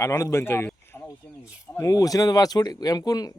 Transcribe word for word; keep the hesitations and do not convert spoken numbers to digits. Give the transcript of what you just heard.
હાલવાનું જ બંધ કર્યું. હું ઉછીને વાત છોડી એમ કોણ.